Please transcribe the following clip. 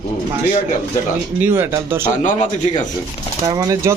New adult যেটা। New adult দর্শক। Normally ঠিক আছে। তার মানে।